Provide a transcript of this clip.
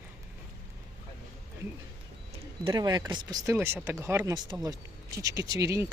Дерева як розпустилися, так гарно стало. Птічки цвірінькають.